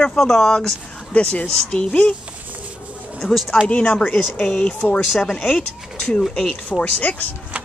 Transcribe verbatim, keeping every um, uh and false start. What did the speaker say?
Wonderful dogs. This is Stevie, whose I D number is A four seven eight two eight four six.